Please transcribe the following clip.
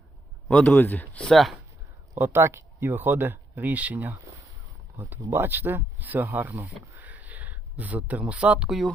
О, друзі, все. Отак і виходить рішення. От ви бачите, все гарно з термосадкою.